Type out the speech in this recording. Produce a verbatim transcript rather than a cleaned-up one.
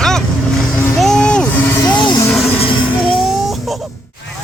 เริ่ม โอ้ โห โอ้โห